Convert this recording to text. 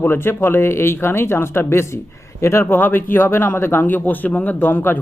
বলেছে, ফলে এইখানেই চান্সটা বেশি। এটার প্রভাবে কি হবে না, আমাদের গাঙ্গেয় পশ্চিমবঙ্গের দমকা।